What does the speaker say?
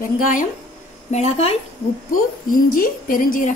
வெங்காயம், மிளகாய், உப்பு, இஞ்சி, பெருஞ்சீரகம்.